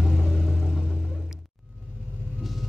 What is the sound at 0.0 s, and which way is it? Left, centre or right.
Vehicle, centre.